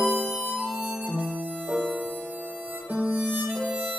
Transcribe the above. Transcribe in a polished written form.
(no speech)